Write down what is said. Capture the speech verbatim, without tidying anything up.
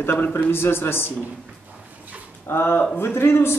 Это был привезен с России. А, витрины.